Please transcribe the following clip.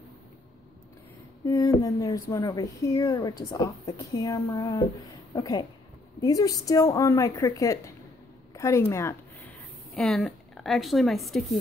And then there's one over here, which is off the camera. Okay, these are still on my Cricut cutting mat. And actually my sticky